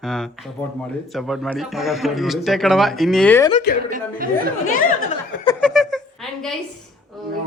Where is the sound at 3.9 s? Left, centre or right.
Right.